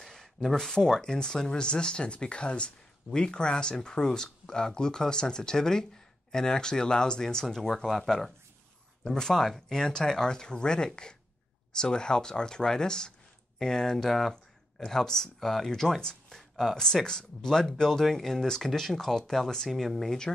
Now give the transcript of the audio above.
Number four, insulin resistance, because wheatgrass improves glucose sensitivity and it actually allows the insulin to work a lot better. Number five, anti-arthritic. So it helps arthritis and it helps your joints. Six, blood building in this condition called thalassemia major.